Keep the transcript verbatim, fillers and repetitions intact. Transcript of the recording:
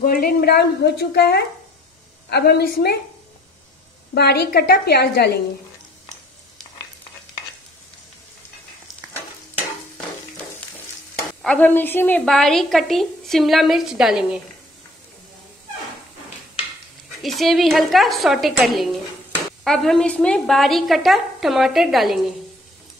Golden brown हो चुका है। अब हम इसमें बारीक कटा प्याज डालेंगे। अब हम इसी में बारीक कटी शिमला मिर्च डालेंगे। इसे भी हल्का सौटे कर लेंगे। अब हम इसमें बारीक कटा टमाटर डालेंगे।